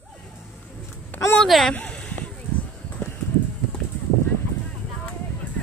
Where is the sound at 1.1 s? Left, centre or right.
Left.